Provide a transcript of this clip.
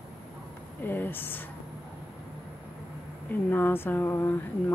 is in NASA or in